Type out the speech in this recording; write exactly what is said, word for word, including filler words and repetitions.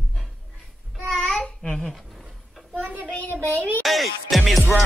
Dad, Mm-hmm. you want to be the baby? Hey, that means.